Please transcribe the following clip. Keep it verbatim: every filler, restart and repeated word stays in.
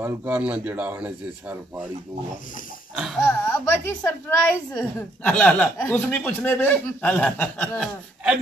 गल करना जड़ा आने से सर फाड़ी दूंगा। अब्बा जी सरप्राइज। अला अला उस नहीं पूछने पे अला।